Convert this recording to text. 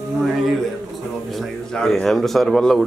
म यही हो यार, भर्खर अफिस आयो, जाडो। ए, हाम्रो सर बल्ल।